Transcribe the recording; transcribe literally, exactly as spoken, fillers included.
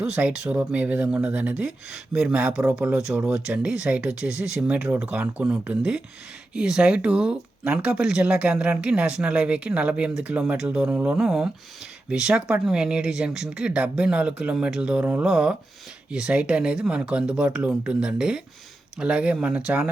Site స్వరూపం ఏ విధంగా ఉన్నది అనేది మీరు మ్యాప్ రూపంలో చూడవచ్చండి. సైట్ వచ్చేసి సిమెంట్ రోడ్డు ఆనుకుని ఉంటుంది. ఈ సైటు అనకాపల్లి జిల్లా కేంద్రానికి నేషనల్ హైవేకి నలభై ఎనిమిది కిలోమీటర్ల దూరంలోను, విశాఖపట్నం ఎన్ఏడి జంక్షన్కి డెబ్బై నాలుగు కిలోమీటర్ల దూరంలో ఈ సైట్ అనేది మనకు అందుబాటులో ఉంటుందండి. అలాగే మన ఛానల్.